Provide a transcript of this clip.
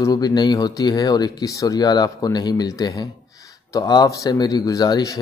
शुरू भी नहीं होती है और 2100 रियाल आपको नहीं मिलते हैं। तो आपसे मेरी गुजारिश है।